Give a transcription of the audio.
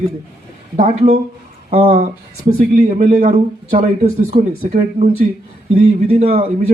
జరిగింది. దాంట్లో specifically MLA గారు చాలా ఇంట్రెస్ట్ తీసుకొని సెక్రటరీ నుంచి ఇది విదిన్ ఇమీడియట్.